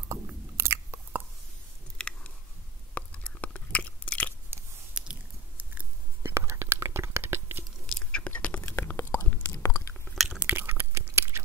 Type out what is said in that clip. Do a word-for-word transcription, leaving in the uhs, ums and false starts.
C'est pour ça tout simplement que je me suis demandé un peu pourquoi. Pourquoi. Alors je me suis dit,